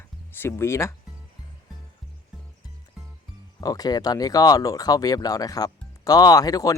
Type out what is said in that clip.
10วินะ โอเค ตอนนี้ก็โหลดเข้าเว็บแล้วนะครับ ก็ให้ทุกคน